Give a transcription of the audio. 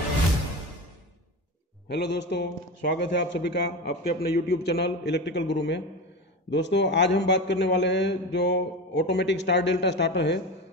Hello दोस्तों, स्वागत है आप सभी का आपके अपने YouTube channel electrical गुरु में। दोस्तों आज हम बात करने वाले हैं जो automatic star delta starter है।